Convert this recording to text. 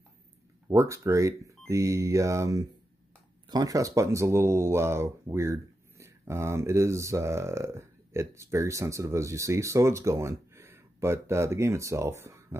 Works great. The contrast button's a little weird. It's very sensitive, as you see, so it's going. But the game itself,